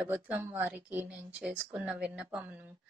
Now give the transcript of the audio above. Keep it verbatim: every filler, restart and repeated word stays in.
ప్రభుత్వం వారికి నేను చేసుకున్న విన్నపమును.